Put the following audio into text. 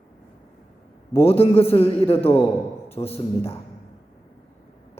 모든 것을 잃어도 좋습니다.